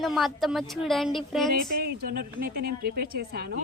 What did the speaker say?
మా అత్తమ్మ చూడండి ఫ్రెండ్స్. నేనైతే ఈ జొన్న రొట్టెని అయితే నేను ప్రిపేర్ చేశాను.